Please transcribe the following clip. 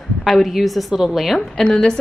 I would use this little lamp. And then this